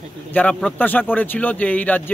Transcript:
যারা প্রত্যাশা করেছিল যে এই রাজ্যে।